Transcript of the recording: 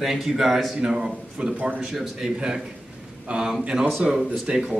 Thank you guys, you know, for the partnerships, APEC, and also the stakeholders.